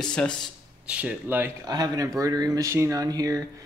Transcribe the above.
Assess shit. Like, I have an embroidery machine on here.